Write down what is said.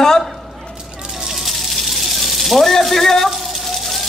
盛り上がっていくよ。